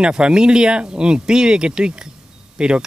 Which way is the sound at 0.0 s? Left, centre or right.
Centre.